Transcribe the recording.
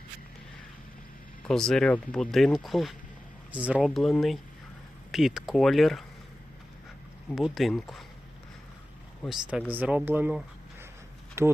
Козирьок будинку зроблений під колір будинку. Ось так зроблено. Тут.